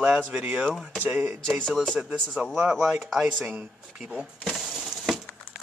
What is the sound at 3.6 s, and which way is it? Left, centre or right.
Speech, centre.